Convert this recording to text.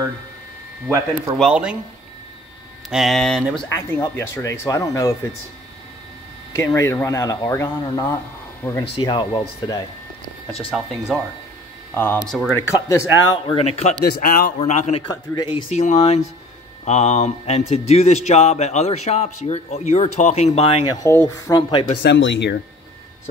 Weapon for welding, and it was acting up yesterday, so I don't know if it's getting ready to run out of argon or not. We're going to see how it welds today. That's just how things are. So we're going to cut this out. We're going to cut this out. We're not going to cut through the AC lines. And to do this job at other shops, you're talking buying a whole front pipe assembly here. So